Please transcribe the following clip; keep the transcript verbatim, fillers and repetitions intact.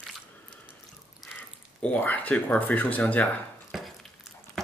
哇，这块肥瘦相间。